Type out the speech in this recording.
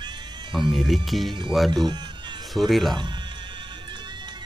Memiliki Waduk Surilang.